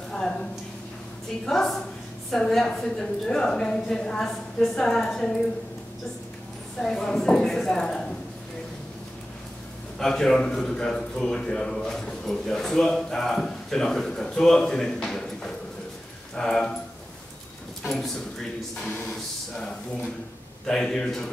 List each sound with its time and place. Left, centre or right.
1.4 s a man's voice: centre
6.8 s a man's voice: centre
9.9 s a man's voice: centre
17.8 s speech: centre
20.6 s a man's voice: centre